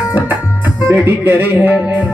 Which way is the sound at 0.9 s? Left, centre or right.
Right.